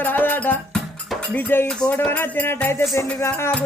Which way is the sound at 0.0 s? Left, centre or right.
Left.